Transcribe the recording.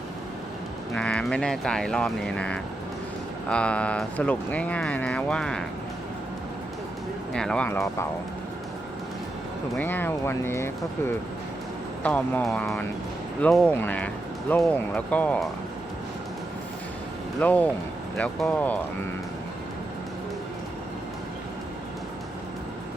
นะไม่แน่ใจรอบนี้นะ สรุปง่ายๆนะว่า เนี่ยระหว่างรอเป๋า สรุปง่ายๆวันนี้ก็คือ ตมโล่งนะ โล่งแล้วก็ โล่งแล้วก็